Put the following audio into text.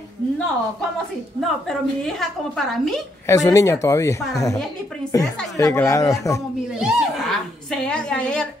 No, ¿cómo así? No, pero mi hija como para mí. Es su niña todavía. Para mí es mi princesa y la voy a ver como mi bebecita. Sea, a ella.